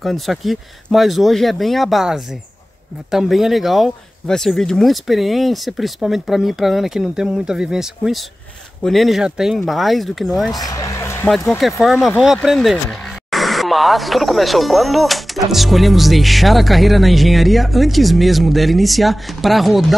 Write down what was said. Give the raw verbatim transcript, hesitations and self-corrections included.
Isso aqui, mas hoje é bem a base. Também é legal, vai servir de muita experiência, principalmente para mim e para Ana, que não temos muita vivência com isso. O Nene já tem mais do que nós, mas de qualquer forma vão aprendendo. Mas tudo começou quando? Escolhemos deixar a carreira na engenharia antes mesmo dela iniciar para rodar.